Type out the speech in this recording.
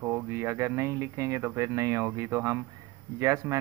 होगी, अगर नहीं लिखेंगे तो फिर नहीं होगी। तो हम यस।